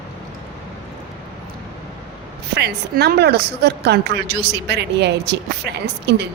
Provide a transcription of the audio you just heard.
Friends, நம்மளோட sugar control juice இப்போ ready ஆயிடுச்சு. ஃப்ரெண்ட்ஸ், இந்த